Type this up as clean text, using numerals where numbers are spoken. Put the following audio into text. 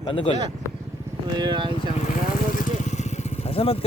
అందుకోలే. 5 సంవత్సరాలు. అసలు.